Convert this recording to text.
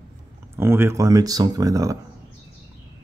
Vamos ver qual é a medição que vai dar lá.